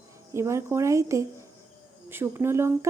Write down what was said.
এবার কড়াইতে শুকনো লঙ্কা।